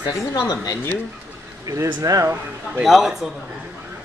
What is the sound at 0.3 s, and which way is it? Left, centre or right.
Speech, left.